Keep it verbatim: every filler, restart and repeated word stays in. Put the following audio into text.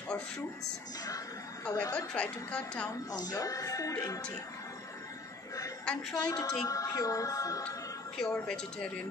or fruits. However, try to cut down on your food intake and try to take pure food, pure vegetarian.